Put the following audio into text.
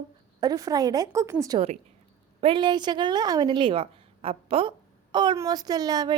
ഒരു Friday cooking story. വെള്ളിയാഴ്ചകളിൽ അവന് ലീവാണ്. അപ്പോൾ ഓൾമോസ്റ്റ് എല്ലാ